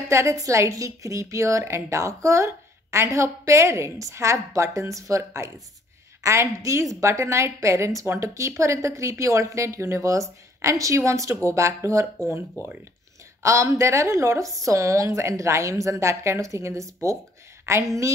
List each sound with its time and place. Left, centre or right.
0.1 s a woman's voice: right